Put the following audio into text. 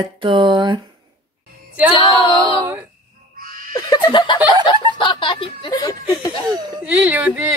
Eto. Ćao! I ljudi,